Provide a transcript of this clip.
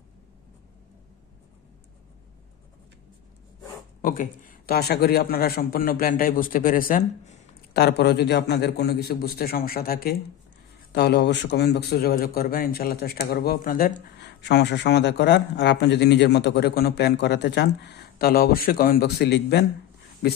ওকে, তো আশা করি আপনারা সম্পূর্ণ প্ল্যানটাই বুঝতে পেরেছেন। তারপরেও যদি আপনাদের কোনো কিছু বুঝতে সমস্যা থাকে তাহলে অবশ্যই কমেন্ট বক্সে যোগাযোগ করবেন, ইনশাআল্লাহ চেষ্টা করব আপনাদের সমস্যার সমাধান করার। আর আপনি যদি নিজের মতো করে কোনো প্ল্যান করাতে চান তাহলে অবশ্যই কমেন্ট বক্সে লিখবেন।